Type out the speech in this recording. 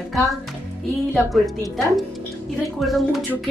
Acá y la puertita. Y recuerdo mucho que